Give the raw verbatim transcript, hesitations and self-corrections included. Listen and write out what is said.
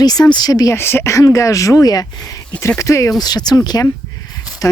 Jeżeli sam z siebie ja się angażuję i traktuję ją z szacunkiem, to